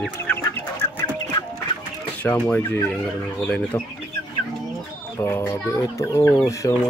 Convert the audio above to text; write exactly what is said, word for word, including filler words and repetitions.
Shamo I G, ang ganda ng kulay nito. Grabe ito, oh, Shamo.